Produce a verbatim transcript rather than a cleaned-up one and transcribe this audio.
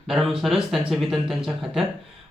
दरानुसारच त्यांचं वेतन त्यांच्या खात्यात.